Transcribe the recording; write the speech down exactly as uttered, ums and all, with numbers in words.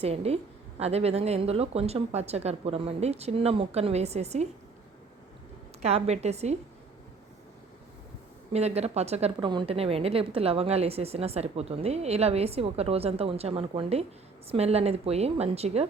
చేయండి. అదేవిధంగా ఇందులో కొంచెం పచ్చకర్పూరం అండి, చిన్న ముక్కను వేసేసి క్యాప్ పెట్టేసి, మీ దగ్గర పచ్చకర్పూరం ఉంటేనే వేయండి, లేకపోతే లవంగాలు వేసేసినా సరిపోతుంది. ఇలా వేసి ఒక రోజంతా ఉంచామనుకోండి, స్మెల్ అనేది పోయి మంచిగా.